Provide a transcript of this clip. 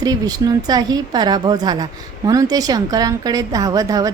श्री विष्णूंचाही पराभव झाला. म्हणून ते शंकरांकडे धावत धावत.